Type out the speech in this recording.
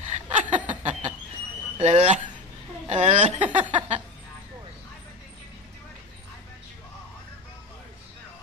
Lala. Lala.